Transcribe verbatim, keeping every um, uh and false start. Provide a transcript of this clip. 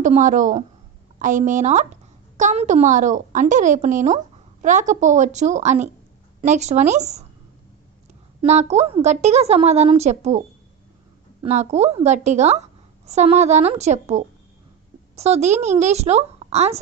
Tomorrow. I may not come tomorrow అంటే రేపు నేను రాకపోవచ్చు అని. Next one is నాకు గట్టిగా సమాధానం చెప్పు. నాకు గట్టిగా సమాధానం చెప్పు. సో దీన్ని ఇంగ్లీష్లో ఆన్సర్.